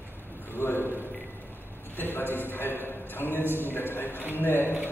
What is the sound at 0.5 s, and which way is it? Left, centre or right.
Speech, left.